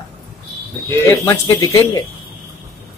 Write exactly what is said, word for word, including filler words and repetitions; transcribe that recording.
देखिए, एक मंच पे दिखेंगे?